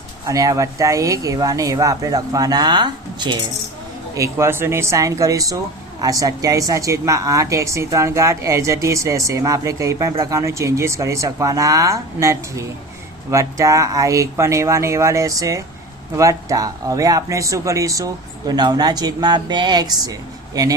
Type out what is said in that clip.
અને આ વત્તા એક એવા ને એવા આપણે લખવાના છે. ઇક્વલ્સની સાઇન કરીશું. આ 27ના છેદમાં 8 એક્સની ત્રણ ઘાત as it is રહેશે, એમાં આપણે કંઈ પણ પ્રકારનું ચેન્જીસ કરી શકવાના નથી. વત્તા આ એક પણ એવા ને એવા રહેશે. વત્તા હવે આપણે શું કરીશું? તો 9ના છેદમાં 2 એક્સ છે, એને.